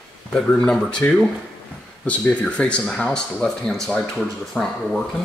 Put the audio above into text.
Bedroom number 2. This would be if you're facing the house, the left-hand side towards the front we're working.